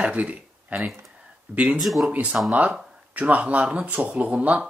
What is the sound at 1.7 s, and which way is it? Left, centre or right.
Speech, centre.